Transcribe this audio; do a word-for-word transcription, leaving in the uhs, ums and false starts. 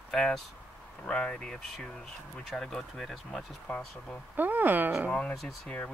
Vast variety of shoes. We try to go to it as much as possible. Mm. As long as it's here.